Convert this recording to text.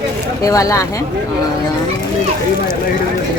हे वाला आहे.